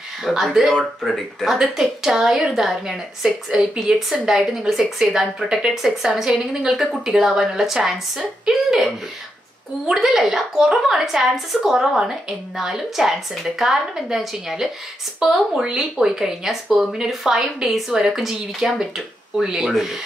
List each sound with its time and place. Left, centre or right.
0.2 s a woman's voice: centre
1.6 s a woman's voice: centre
12.0 s a woman's voice: centre